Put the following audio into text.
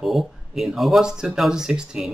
In August 2016,